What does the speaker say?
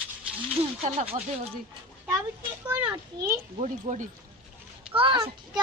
ଚାଲ ବଜେଇ ବଜେଇ। ଗୋଡ଼ି ଗୋଡ଼ି।